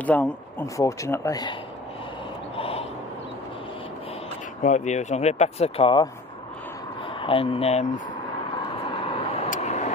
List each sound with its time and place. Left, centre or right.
0.0 s speech: centre
2.5 s gasp: left
4.6 s speech: left
7.2 s speech: left
8.9 s vehicle: left